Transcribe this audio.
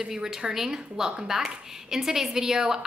Of you returning, welcome back. In today's video,